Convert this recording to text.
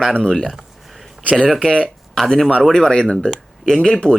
ാനൊന്നുമില്ല. ചിലരൊക്കെ അതിന് മറുപടി പറയുന്നുണ്ട്. എങ്കിൽ പോലും.